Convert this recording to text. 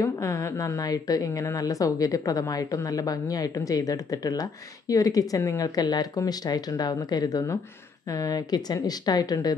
നന്നായിട്ട് ഇങ്ങനെ നല്ല സൗകര്യപ്രദമായിട്ടും നല്ല ഭംഗിയായിട്ടും ചെയ്തെടുത്തിട്ടുള്ള ഈ ഒരു കിച്ചൺ നിങ്ങൾക്ക് എല്ലാവർക്കും ഇഷ്ടമായിട്ടുണ്ടാവുമെന്ന് കരുതുന്നു. കിച്ചൺ ഇഷ്ടമായിട്ടുണ്ട്.